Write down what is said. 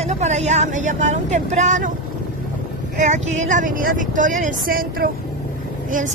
Para allá, me llamaron temprano, aquí en la Avenida Victoria, en el centro.